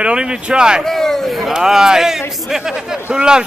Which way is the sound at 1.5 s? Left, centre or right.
Centre.